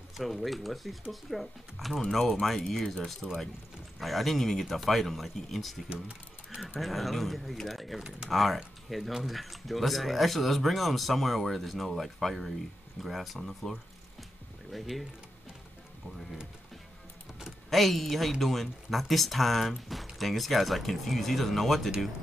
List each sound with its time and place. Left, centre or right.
0.2 s speech: centre
5.9 s typing: right
6.6 s speech: centre
17.6 s speech: centre